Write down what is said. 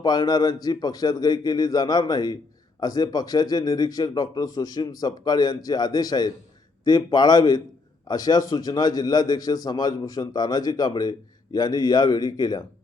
पाळणाऱ्यांची पक्षात गय केली जाणार नाही, असे पक्षाचे निरीक्षक डॉक्टर सुशीम सपकाळ यांचे आदेश आहेत, ते पाळावेत, अशा सूचना जिल्हाध्यक्ष समाजभूषण तानाजी कांबळे यांनी यावेळी केल्या.